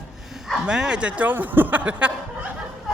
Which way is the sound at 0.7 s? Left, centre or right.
Centre.